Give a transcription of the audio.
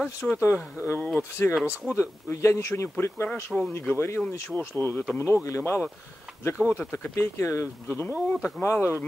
Все это, вот все расходы, я ничего не приукрашивал, не говорил ничего, что это много или мало. Для кого-то это копейки, я думаю, о, так мало.